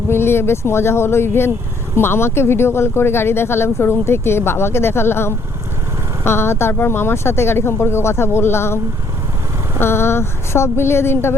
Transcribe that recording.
মিলিয়ে বেশ মজা হলো। ইভেন মামাকে ভিডিও কল করে গাড়ি দেখালাম শোরুম থেকে, বাবাকে দেখালাম, তারপর মামার সাথে গাড়ি সম্পর্কে কথা বললাম। সব মিলিয়ে দিনটা।